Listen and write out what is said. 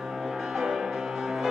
(no speech)